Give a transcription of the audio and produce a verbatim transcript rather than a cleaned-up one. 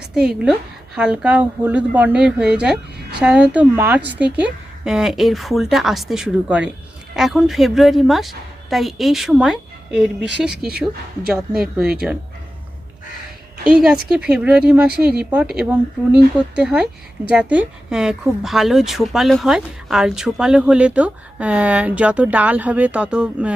আস্তে এগুলো হালকা হলুদ বর্ণের হয়ে যায়। সাধারণত মার্চ থেকে এর ফুলটা আসতে শুরু করে। এখন ফেব্রুয়ারি মাস, তাই এই সময় এর বিশেষ কিছু যত্নের প্রয়োজন। এই গাছকে ফেব্রুয়ারি মাসে রিপোর্ট এবং প্রুনিং করতে হয়, যাতে খুব ভালো ঝোপালো হয়। আর ঝোপালো হলে তো যত ডাল হবে তত।